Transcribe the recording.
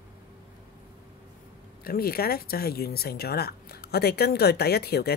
咁而家呢，就係完成咗啦。我哋根據第一條嘅。